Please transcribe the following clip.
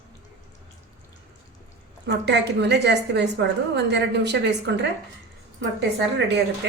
ಮೊಟ್ಟೆ ಹಾಕಿದ ಮೇಲೆ ಜಾಸ್ತಿ ಬೇಯಿಸ್ಬಾರ್ದು, ಒಂದೆರಡು ನಿಮಿಷ ಬೇಯಿಸ್ಕೊಂಡ್ರೆ ಮೊಟ್ಟೆ ಸಾರು ರೆಡಿ ಆಗುತ್ತೆ.